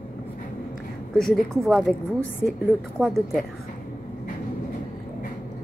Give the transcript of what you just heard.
Que je découvre avec vous, c'est le 3 de terre.